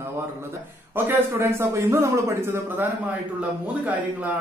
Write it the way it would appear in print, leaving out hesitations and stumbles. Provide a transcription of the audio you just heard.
ഉണ്ടാവാറുള്ളത്. Okay students, അപ്പൊ ഇന്ന് നമ്മൾ പഠിച്ചത് പ്രധാനമായിട്ടുള്ള മൂന്ന് കാര്യങ്ങളാണ്.